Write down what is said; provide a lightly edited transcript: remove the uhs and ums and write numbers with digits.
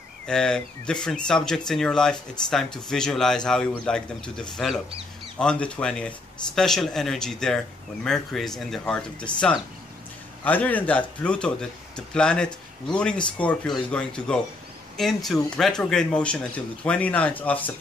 different subjects in your life. It's time to visualize how you would like them to develop on the 20th. Special energy there when Mercury is in the heart of the sun. Other than that, Pluto, the planet ruling Scorpio, is going to go into retrograde motion until the 29th of September.